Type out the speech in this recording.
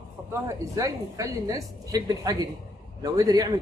حطها إزاي هيخلي الناس تحب الحاجة دي. لو قدر يعمل.